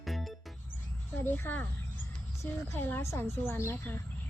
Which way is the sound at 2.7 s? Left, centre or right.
Left.